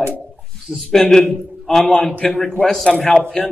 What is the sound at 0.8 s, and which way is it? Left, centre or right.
Speech, centre.